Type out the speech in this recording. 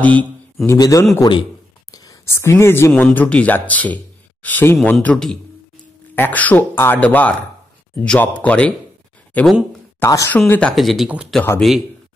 নিবেদন করে স্ক্রিনে যে মন্ত্রটি যাচ্ছে সেই মন্ত্রটি 108 বার জপ করে এবং তার সঙ্গে তাকে যেটি করতে হবে,